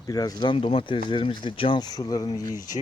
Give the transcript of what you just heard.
Birazdan domateslerimiz de can sularını yiyecek.